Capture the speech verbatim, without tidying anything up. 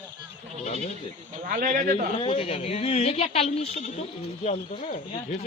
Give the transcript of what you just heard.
লাল হয়ে গেছে তো। দেখি একটা আলু নিয়ে এসো দুটো। এই যে আলুটা না।